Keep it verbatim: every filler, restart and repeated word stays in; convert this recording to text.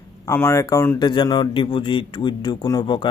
আমার অ্যাকাউন্টে যেন ডিপোজিট, উইথড্র কোনো প্রকার।